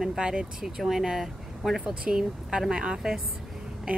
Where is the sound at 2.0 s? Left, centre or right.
Centre.